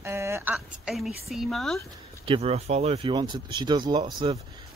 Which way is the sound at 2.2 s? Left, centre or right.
Right.